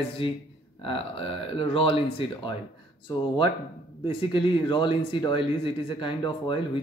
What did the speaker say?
RLSG, raw linseed oil. So what basically raw linseed oil is, it is a kind of oil which